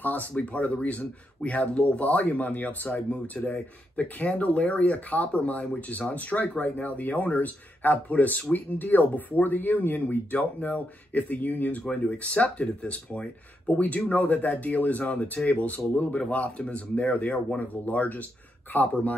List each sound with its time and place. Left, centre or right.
0.0 s speech: left